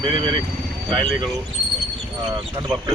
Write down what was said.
ಬೇರೆ ಬೇರೆ ಕಾಯಿಲೆಗಳು ಕಂಡು ಬರ್ತವೆ.